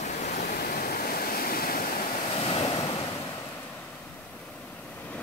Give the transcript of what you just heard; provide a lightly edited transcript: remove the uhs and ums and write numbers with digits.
(no speech)